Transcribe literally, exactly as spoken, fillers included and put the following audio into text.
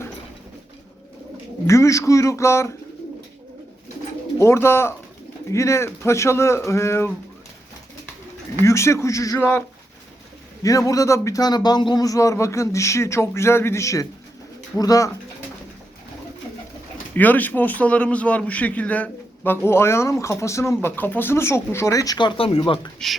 Gümüş kuyruklar. Orada yine paçalı e, yüksek uçucular. Yine burada da bir tane bangomuz var. Bakın dişi, çok güzel bir dişi. Burada yarış postalarımız var bu şekilde. Bak o ayağını mı kafasını mı, bak kafasını sokmuş oraya, çıkartamıyor bak. Şş.